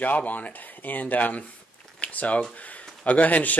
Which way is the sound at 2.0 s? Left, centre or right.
Left.